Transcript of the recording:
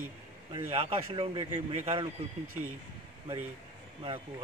మరి ఆకాశంలో ఉండే మేఘాలను కురిపించి మరి మనకు.